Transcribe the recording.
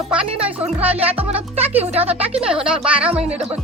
पाणी नाही सोडून राहिले. आता मला टाकी होते, आता टाकी नाही होणार 12 महिने डबल.